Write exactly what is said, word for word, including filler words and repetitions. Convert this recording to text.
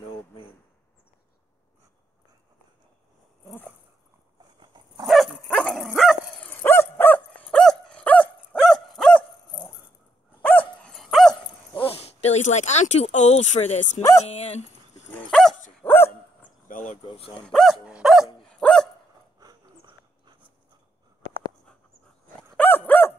Old man. Billy's like, I'm too old for this, man. The girls just sit home. Bella goes on, does her own thing.